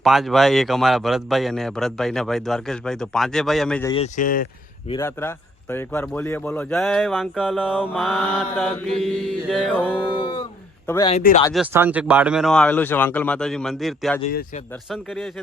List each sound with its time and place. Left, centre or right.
0.0 s speech: centre
3.9 s speech: left
4.9 s speech: centre
10.0 s speech: centre
11.1 s speech: left
11.5 s speech: centre
14.2 s speech: left
14.8 s speech: centre